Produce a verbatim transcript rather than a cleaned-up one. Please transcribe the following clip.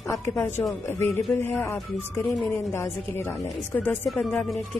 आपके पास जो अवेलेबल है आप यूज़ करें, मैंने अंदाजे के लिए डाला है। इसको दस से पंद्रह मिनट के।